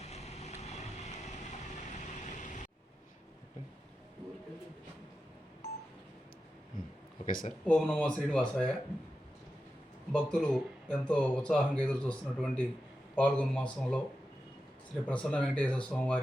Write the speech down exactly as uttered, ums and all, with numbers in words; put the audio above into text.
Okay sir. ఓం నమో శ్రీనివాసాయ. భక్తులు ఎంతో ఉత్సాహంగా ఎదురు చూస్తున్నటువంటి పాల్గొన మాసంలో శ్రీ ప్రసన్న వెంకటేశ్వర స్వామి వారి.